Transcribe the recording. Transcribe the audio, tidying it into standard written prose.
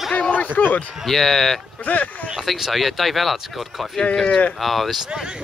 The game where he scored? Yeah. Was it? I think so, yeah. Dave Ellard scored quite a few goals. Yeah. Oh, this.